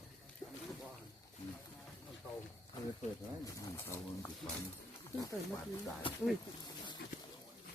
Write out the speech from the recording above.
เปิดไว้ เตามันติดฟัน เพิ่งเปิดเมื่อกี้ อุ้ย